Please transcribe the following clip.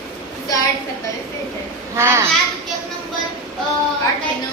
827 हा. आणि अजून एक नंबर. 98.